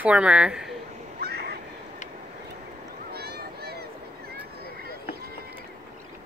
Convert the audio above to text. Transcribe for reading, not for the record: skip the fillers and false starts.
Former.